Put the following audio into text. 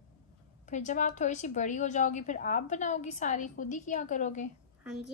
फिर जब आप थोड़ी सी बड़ी हो जाओगी, फिर आप बनाओगी सारी, खुद ही किया करोगे? हाँ जी।